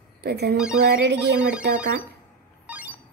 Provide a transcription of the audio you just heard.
അപ്പോൾ ഇത് നമുക്ക് വേറൊരു ഗെയിം എടുത്ത് നോക്കാം.